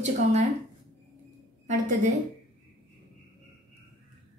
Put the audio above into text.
வச்சுக்கோங்க. அடுத்தது.